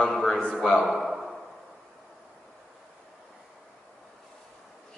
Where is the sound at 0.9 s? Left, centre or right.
Centre.